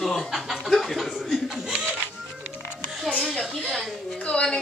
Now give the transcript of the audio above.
Que había un loquito en... Como en